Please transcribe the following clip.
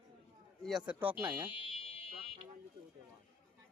ই আছে, টক নাই? হ্যাঁ।